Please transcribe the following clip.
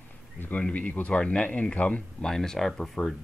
Is going to be equal to our net income minus our preferred